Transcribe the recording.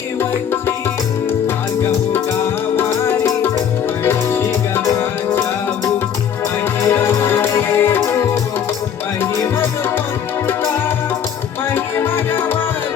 వచ్చి మార్గముగా మారి మనిషిగా మార్చావు. మహిలో నేను మహిమను పొందా మహిమగా.